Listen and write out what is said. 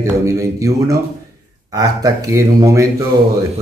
2021, hasta que en un momento, después